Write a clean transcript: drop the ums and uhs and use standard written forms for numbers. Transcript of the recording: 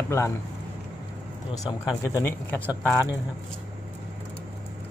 Run ตัวสำคัญคือตัวนี้ cap start นี่นะครับ